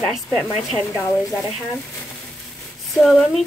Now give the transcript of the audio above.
I spent my $10 that I have. So let me